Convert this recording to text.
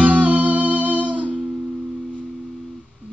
(no speech)